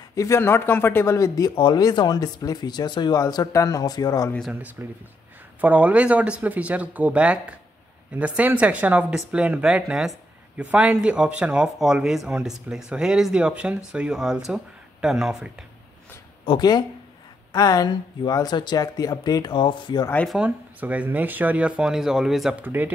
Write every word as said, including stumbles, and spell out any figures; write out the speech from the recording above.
If you are not comfortable with the always on display feature, so you also turn off your always on display feature. For always on display feature, go back in the same section of display and brightness, you find the option of always on display. So here is the option, so you also turn off it. Okay, and you also check the update of your iPhone. So guys, make sure your phone is always up to date.